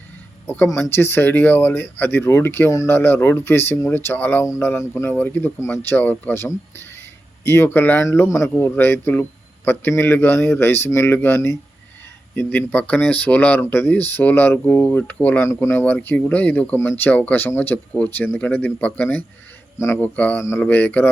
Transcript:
ఒక మంచి సైడ్ కావాలి, అది రోడ్డుకే ఉండాలి, ఆ రోడ్ ఫేసింగ్ కూడా చాలా ఉండాలనుకునే వారికి ఇది ఒక మంచి అవకాశం. ఈ యొక్క ల్యాండ్లో మనకు రైతులు పత్తి మిల్లు కానీ, రైస్ మిల్లు కానీ, దీని పక్కనే సోలార్ ఉంటుంది. సోలార్కు పెట్టుకోవాలనుకునే వారికి కూడా ఇది ఒక మంచి అవకాశంగా చెప్పుకోవచ్చు. ఎందుకంటే దీని పక్కనే మనకు ఒక 40 ఎకరాలు.